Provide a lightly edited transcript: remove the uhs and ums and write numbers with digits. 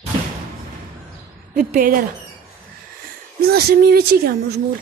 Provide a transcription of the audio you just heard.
Vid pedera. Miloše, mi već igramo žmurke.